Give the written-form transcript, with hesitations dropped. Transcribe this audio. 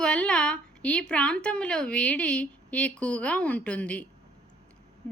వల్ల ఈ ప్రాంతంలో వేడి ఎక్కువగా ఉంటుంది.